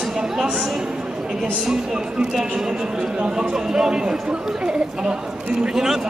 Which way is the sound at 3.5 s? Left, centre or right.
Centre.